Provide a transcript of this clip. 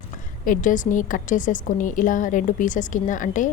ఎడ్జెస్ని cut చేసేసుకొని ఇలా రెండు పీసెస్ కింద అంటే.